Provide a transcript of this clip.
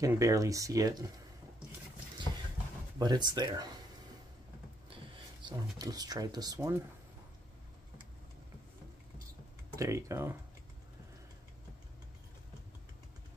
Can barely see it, but it's there. So let's try this one. There you go.